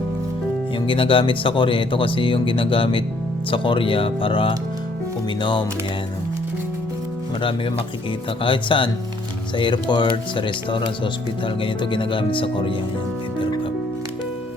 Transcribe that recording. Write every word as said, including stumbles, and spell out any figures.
Yung ginagamit sa Korea, ito kasi yung ginagamit sa Korea para uminom. Yan. Oh. Marami kang makikita kahit saan. Sa airport, sa restaurant, sa hospital, ganito ginagamit sa Korea. Yan, paper cup.